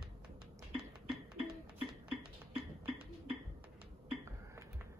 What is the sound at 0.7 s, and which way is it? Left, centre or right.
Music, centre.